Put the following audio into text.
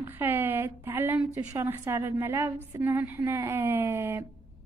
تعلمت شلون اختار الملابس، انه نحن.